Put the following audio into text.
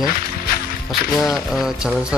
Maksudnya jalan.